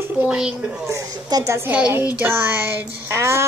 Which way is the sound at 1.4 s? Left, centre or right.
Right.